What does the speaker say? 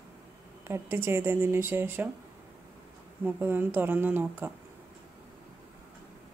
Cut ചെയ്തതിന് ശേഷം നമുക്കൊന്ന് തുറന്ന് നോക്കാം.